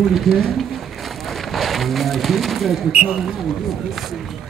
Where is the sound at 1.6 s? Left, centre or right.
Centre.